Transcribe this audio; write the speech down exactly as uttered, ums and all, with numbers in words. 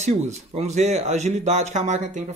Se usa. Vamos ver a agilidade que a máquina tem para